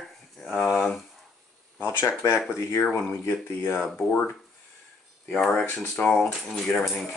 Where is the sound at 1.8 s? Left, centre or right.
Left.